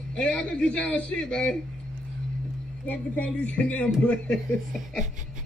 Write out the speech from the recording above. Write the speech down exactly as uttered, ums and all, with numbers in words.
Hey, y'all gonna get y'all shit, man. Fuck the police and the ambulance.